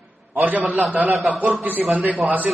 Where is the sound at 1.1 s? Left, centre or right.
Centre.